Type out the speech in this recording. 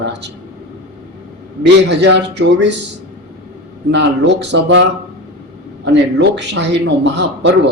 છે. 2024ના લોકસભા અને લોકશાહીનો મહાપર્વ.